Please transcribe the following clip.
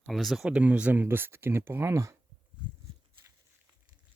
Але заходимо в зиму досить таки непогано.